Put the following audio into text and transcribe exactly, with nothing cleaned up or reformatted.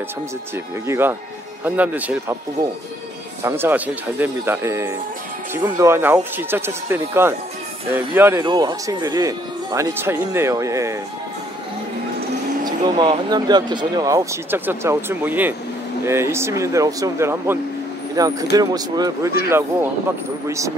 참새집 여기가 한남대 제일 바쁘고 장사가 제일 잘 됩니다. 예. 지금도 한 아홉 시 짝짝짝 때니까 예, 위아래로 학생들이 많이 차 있네요. 예. 지금 한남대학교 저녁 아홉 시 이짝짜짜 오춘봉이 예, 있으면 있는 대로 없으면 대로 한번 그냥 그대로 모습을 보여드리려고 한 바퀴 돌고 있습니다.